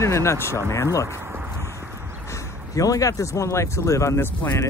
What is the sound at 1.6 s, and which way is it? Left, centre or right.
Clip-clop, right.